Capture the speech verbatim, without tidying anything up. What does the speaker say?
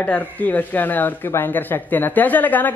ഇറക്കി വെക്കുകയാണ്. അവർക്ക് ഭയങ്കര ശക്തിയാണ്. അത്യാവശ്യം കാരണം.